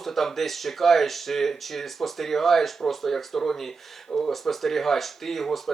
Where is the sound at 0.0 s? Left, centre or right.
Centre.